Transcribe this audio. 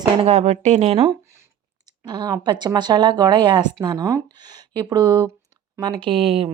వేసాను కాబట్టి నేను పచ్చి మసాలా కూడా వేస్తున్నాను. ఇప్పుడు మనకి.